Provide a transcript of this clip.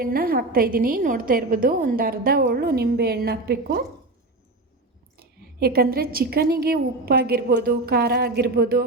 ಹಣ್ಣು ಹಾಕ್ತಾಯಿದ್ದೀನಿ. ನೋಡ್ತಾ ಇರ್ಬೋದು, ಒಂದು ಅರ್ಧ ಹೋಳು ನಿಂಬೆ ಹಣ್ಣು ಹಾಕಬೇಕು. ಯಾಕಂದರೆ ಚಿಕನಿಗೆ ಉಪ್ಪಾಗಿರ್ಬೋದು, ಖಾರ ಆಗಿರ್ಬೋದು.